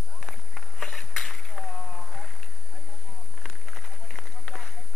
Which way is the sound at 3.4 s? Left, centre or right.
Centre.